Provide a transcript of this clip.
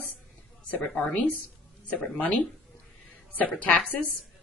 Separate armies, separate money, separate taxes.